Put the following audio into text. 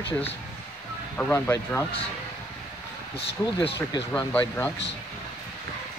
Churches are run by drunks. The school district is run by drunks.